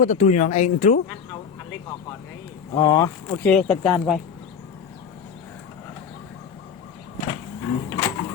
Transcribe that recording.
ก็ตะตุยองเองทรู งั้นเอาอันเล็กออกก่อนไง อ๋อ โอเค จัดการไป